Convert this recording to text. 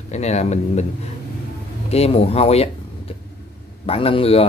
Cái này là mình cái mùi hôi á, bản 5G.